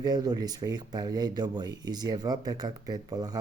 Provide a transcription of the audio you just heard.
Вернули своих парней домой. Из Европы, как предполагал.